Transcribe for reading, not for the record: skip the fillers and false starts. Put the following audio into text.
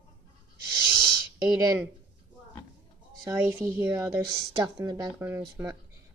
Shh, Aiden. Sorry if you hear other stuff in the background. It's my.